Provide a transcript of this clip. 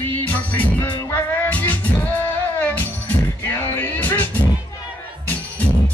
Believe a single word you say. You leave it.